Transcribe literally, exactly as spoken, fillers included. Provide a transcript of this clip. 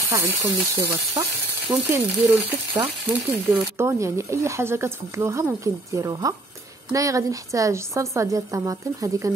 عندكم من شي وصفه. ممكن ديروا الكفتة، ممكن ديروا الطون، يعني اي حاجة كتفضلوها ممكن ديروها. هنايا غادي نحتاج صلصه ديال الطماطم، هذه.